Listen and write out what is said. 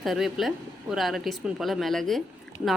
கருவேப்பிலை, ஒரு அரை டீஸ்பூன் போல் மிளகு.